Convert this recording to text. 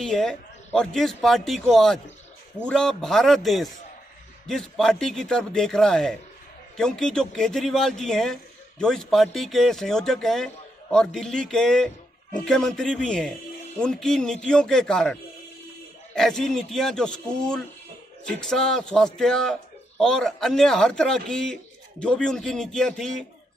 है और जिस पार्टी को आज पूरा भारत देश जिस पार्टी की तरफ देख रहा है, क्योंकि जो केजरीवाल जी हैं, जो इस पार्टी के संयोजक हैं और दिल्ली के मुख्यमंत्री भी हैं, उनकी नीतियों के कारण, ऐसी नीतियां जो स्कूल, शिक्षा, स्वास्थ्य और अन्य हर तरह की जो भी उनकी नीतियां थी।